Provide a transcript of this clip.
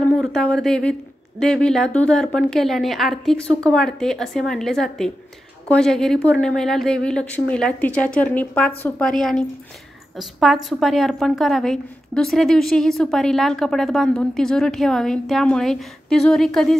मुहूर्तावर देवीला दूध अर्पण केल्याने आर्थिक सुख वाढते असे मानले जाते. कोजागिरी पौर्णिमेला देवी लक्ष्मीला तिच्या चरणी 5 सुपारी अर्पण करावे. दुसऱ्या दिवशी ही सुपारी लाल कपड्यात बांधून तिजोरी ठेवावी. त्यामुळे तिजोरी कधीच.